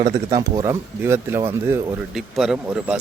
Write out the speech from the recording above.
இடத்துக்கு தான் போகிறோம். விபத்தில் வந்து ஒரு டிப்பரும் ஒரு பஸ்.